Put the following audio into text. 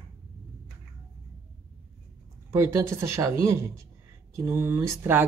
Importante essa chavinha, gente, que não estraga.